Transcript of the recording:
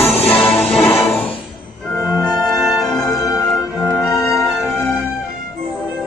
(no speech)